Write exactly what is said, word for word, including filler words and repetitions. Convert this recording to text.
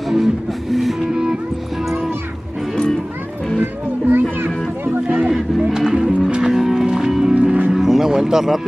Una vuelta rápida.